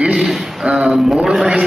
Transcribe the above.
जिस मोड़ पर।